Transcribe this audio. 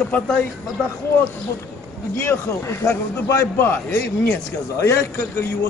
Подоход, вот ехал, и как да bye-bye, и мне сказал. Я как его.